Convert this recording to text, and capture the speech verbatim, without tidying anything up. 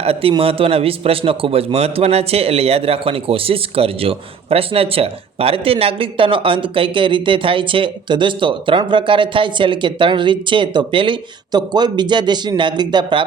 અતિ મહત્વના વીસ પ્રશ્નો ખૂબ જ મહત્વના છે, એટલે યાદ રાખવાની કોશિશ કરજો. પ્રશ્ન છ, ભારતીય નાગરિકતાનો અંત કઈ કઈ રીતે થાય છે? તો દોસ્તો, ત્રણ પ્રકારે થાય છે, એટલે કે ત્રણ રીત છે. તો પહેલી, તો કોઈ બીજા દેશની નાગરિકતા પ્રાપ્ત.